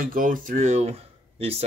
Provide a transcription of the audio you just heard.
Go through the